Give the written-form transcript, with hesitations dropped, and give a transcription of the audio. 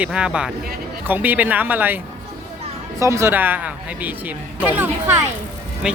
15 บาท ของบีเป็นน้ำอะไร ส้มโซดาอ้าวให้บีชิม ขนมไข่ ไม่